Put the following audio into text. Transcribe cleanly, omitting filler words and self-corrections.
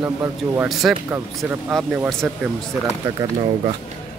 Number जो WhatsApp का, सिर्फ आपने व्हाट्सएप पे मुझसे राब्ता करना होगा।